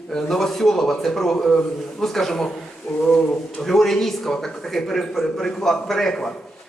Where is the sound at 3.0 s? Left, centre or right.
Left.